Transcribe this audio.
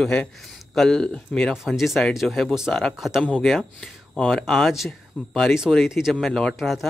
जो है कल मेरा फंजीसाइड जो है वो सारा ख़त्म हो गया और आज बारिश हो रही थी जब मैं लौट रहा था।